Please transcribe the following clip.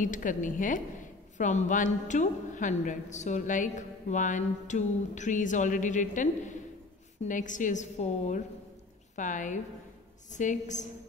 Karni hai from 1 to 100. So like 1, 2, 3 is already written. Next is 4, 5, 6,